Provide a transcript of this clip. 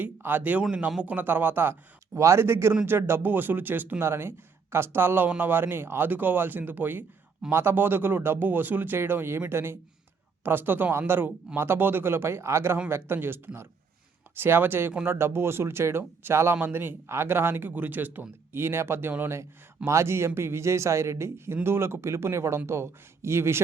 ఆ దేవుణ్ణి నమ్ముకున్న తర్వాత వారి దగ్గర నుంచే డబ్బు వసూలు చేస్తున్నారని, కష్టాల్లో ఉన్న వారిని ఆదుకోవాల్సింది పోయి మత బోధకులు డబ్బు వసూలు చేయడం ఏమిటని ప్రస్తుతం అందరూ మత బోధకులపై ఆగ్రహం వ్యక్తం చేస్తున్నారు. సేవ చేయకుండా డబ్బు వసూలు చేయడం చాలామందిని ఆగ్రహానికి గురి చేస్తోంది. ఈ నేపథ్యంలోనే మాజీ ఎంపీ విజయసాయిరెడ్డి హిందువులకు పిలుపునివ్వడంతో ఈ విషయం.